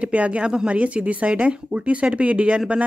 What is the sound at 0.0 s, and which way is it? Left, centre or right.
Speech, right.